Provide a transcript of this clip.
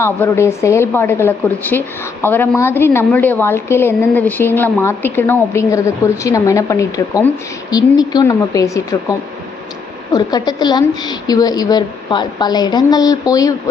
அவருடைய செயல்பாடுகளை குறித்து, அவரை மாதிரி நம்மளுடைய வாழ்க்கையில் எந்தெந்த விஷயங்களை மாற்றிக்கணும் அப்படிங்கிறத குறித்து நம்ம என்ன பண்ணிகிட்ருக்கோம், இன்றைக்கும் நம்ம பேசிகிட்ருக்கோம். ஒரு கட்டத்தில் இவர் பல இடங்கள் போய்.